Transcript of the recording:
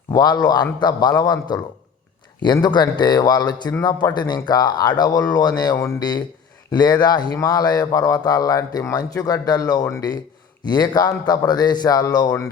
వాళ్ళు అంత బలవంతులు. ఎందుకంటే వాళ్ళు చిన్నప్పటి ఇంకా అడవుల్లోనే ఉండి లేదా హిమాలయ పర్వతాల లాంటి మంచుగడ్డల్లో ఉండి ఏకాంత ప్రదేశాల్లో ఉండి.